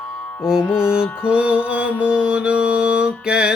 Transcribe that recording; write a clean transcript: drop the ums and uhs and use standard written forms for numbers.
ও মুখ অমন কেন?